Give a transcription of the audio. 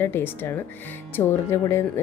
ടേസ്റ്റാണ്. ചോറിന്റെ കൂടെ.